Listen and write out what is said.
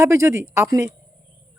যদি আপনি।